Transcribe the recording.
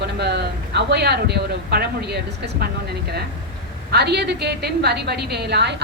நம்ம ஔவையாருடைய ஒரு பழமொழியை டிஸ்கஸ் பண்ணோம்னு நினைக்கிறேன். அரியது கேட்டின் வரி வடிவேலாய்.